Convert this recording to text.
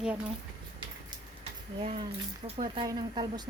Ayan o. Ayan. Kukuha tayo ng talbos.